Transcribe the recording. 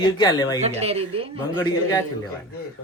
ક્યાં લેવાય? કટલેરી દે ને. બંગડીઓ ક્યાંથી લેવાની?